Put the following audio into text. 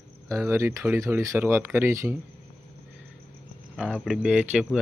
હવે વળી થોડી થોડી શરૂઆત કરી છે. આ આપણી બે એચએફ.